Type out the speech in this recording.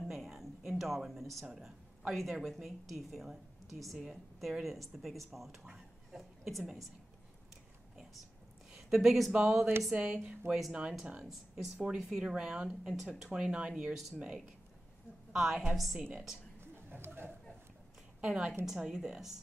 Man in Darwin, Minnesota. Are you there with me? Do you feel it? Do you see it? There it is, the biggest ball of twine. It's amazing. Yes. The biggest ball, they say, weighs 9 tons, is 40 feet around, and took 29 years to make. I have seen it. And I can tell you this.